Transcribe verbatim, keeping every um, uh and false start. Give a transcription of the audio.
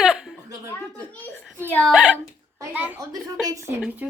O kadar kötü. İstiyorum. Hayır, o da çok ekşiymiş. Çok.